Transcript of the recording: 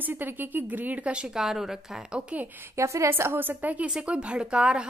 किसी तरीके की ग्रीड का शिकार हो रखा है, ओके, या फिर ऐसा हो सकता है कि इसे कोई भड़का रहा।